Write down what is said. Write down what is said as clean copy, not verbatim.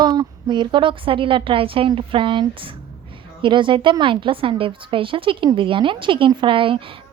మీరు కూడా ఒకసారి ఇలా ట్రై చేయండి ఫ్రెండ్స్. ఈరోజైతే మా ఇంట్లో Sunday special chicken biryani and chicken fry.